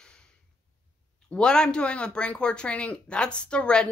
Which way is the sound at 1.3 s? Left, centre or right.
Centre.